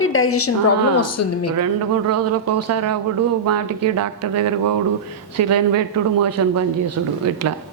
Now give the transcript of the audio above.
Digestion problem వస్తుంది మీకు. 2-3 రోజులకు ఒకసారి అప్పుడు మాటికి డాక్టర్ దగ్గరికి పోవుడు, సిలైన్ పెట్టుడు, మోషన్ బంద్ చేసుడు ఇట్లా.